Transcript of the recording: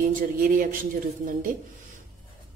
ఏ reaction జరుగుతుందంటే?